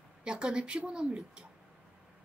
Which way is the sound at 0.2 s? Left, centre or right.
Centre.